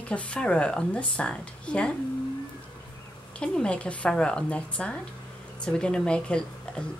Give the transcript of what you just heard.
Make a furrow on this side here. Can you make a furrow on that side? So we're going to make a